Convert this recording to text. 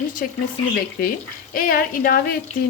Çekmesini bekleyin. Eğer ilave ettiğiniz